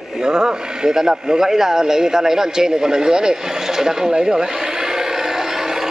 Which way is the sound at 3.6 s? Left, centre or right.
Centre.